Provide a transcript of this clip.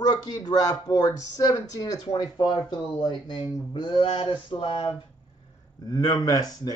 Rookie draft board, 17 to 25 for the Lightning, Vladislav Namestnikov.